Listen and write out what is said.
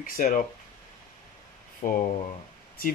Setup for TV.